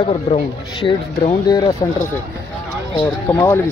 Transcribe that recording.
और brown shade brown दे रहा है सेंटर से, और कमाल भी।